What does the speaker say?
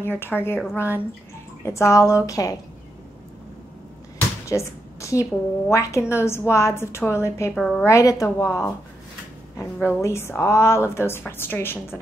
Your Target run. It's all okay. Just keep whacking those wads of toilet paper right at the wall and release all of those frustrations and